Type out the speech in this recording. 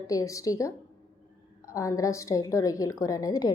టేస్టీగా ఆంధ్ర స్టైల్లో రొయ్యల కూర అనేది రెడీ.